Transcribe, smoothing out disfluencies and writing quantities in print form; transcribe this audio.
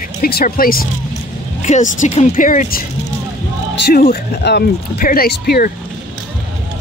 Pixar Place, because to compare it to Paradise Pier.